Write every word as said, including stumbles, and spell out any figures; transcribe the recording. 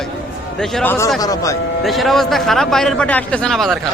দেশের অবস্থা খারাপ ভাই। দেশের অবস্থা খারাপ, বাইরের পাটে আসতেছে না, বাজার খারাপ।